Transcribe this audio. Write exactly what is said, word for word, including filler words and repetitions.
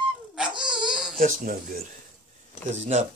That's no good. Because he's not.